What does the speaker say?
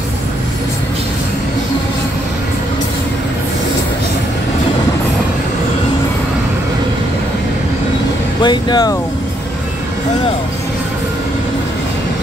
Wait, no. Oh, no.